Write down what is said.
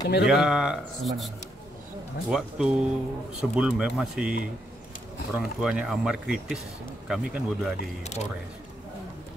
Ya, waktu sebelumnya masih orang tuanya Amar kritis, kami kan udah di Polres.